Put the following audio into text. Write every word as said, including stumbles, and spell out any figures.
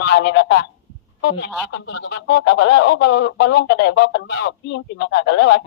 มานี่ล่ะค่ะ โทรไปหาเพิ่นเพิ่นก็บ่โทรกลับก็เลยโอ้บ่บ่ลงก็ได้บ่เพิ่นบ่เอาพี่จังซี่แหมค่ะก็เลยว่า